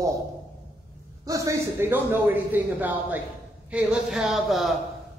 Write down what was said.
Let's face it, they don't know anything about, like, hey, let's have a